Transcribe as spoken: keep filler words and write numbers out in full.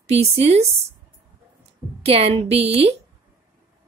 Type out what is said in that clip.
Pieces can be.